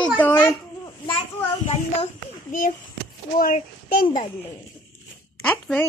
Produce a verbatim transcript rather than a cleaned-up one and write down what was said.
Door. That, that will gonna be for ten dollars. That's very.